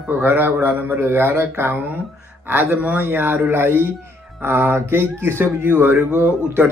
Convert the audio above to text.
पोखरा vada number 11 काउँ। आज म यहाँहरूलाई केही कृषकज्यूहरूको उत्तर।